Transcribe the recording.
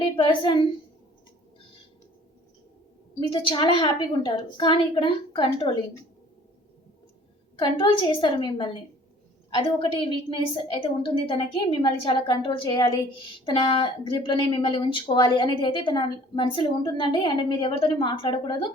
ఈ పర్సన్ మీతో చాలా హ్యాపీగా ఉంటారు. కానీ ఇక్కడ కంట్రోల్ చేస్తారు మిమ్మల్ని. అది ఒకటి వీక్నెస్ అయితే ఉంటుంది తనకి. మిమ్మల్ని చాలా కంట్రోల్ చేయాలి, తన గ్రిప్లోనే మిమ్మల్ని ఉంచుకోవాలి అనేది అయితే తన మనసులో ఉంటుందండి. అండ్ మీరు ఎవరితోని మాట్లాడకూడదు.